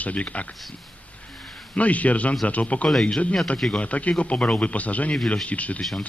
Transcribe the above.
Przebieg akcji. No i sierżant zaczął po kolei, że dnia takiego a takiego pobrał wyposażenie w ilości 3000.